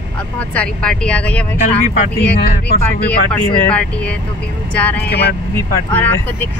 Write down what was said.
और बहुत सारी पार्टी आ गई है। कल भी पार्टी है, परसों भी पार्टी है, तो भी हम जा रहे हैं। बाद भी पार्टी और आपको दिखा।